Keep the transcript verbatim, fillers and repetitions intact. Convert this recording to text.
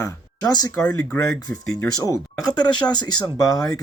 Siya si Carly Gregg, fifteen years old. Nakatira siya sa isang bahay.